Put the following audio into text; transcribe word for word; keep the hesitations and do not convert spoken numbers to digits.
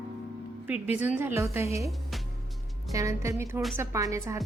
पीठ भिजून झालं होतं हे. त्यानंतर मी थोडंसं पाण्याचा हात.